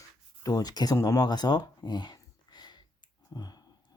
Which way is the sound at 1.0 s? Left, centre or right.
Left.